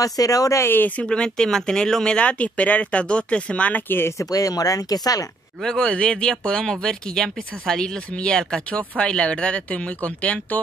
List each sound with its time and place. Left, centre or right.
0.0 s speech: left
0.6 s speech: left
1.0 s speech: centre
4.2 s speech: left
5.6 s speech: centre